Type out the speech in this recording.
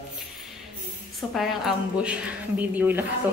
So, parang ambush video lang to.